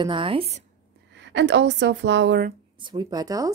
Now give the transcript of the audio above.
Nice. And also flower, three petals.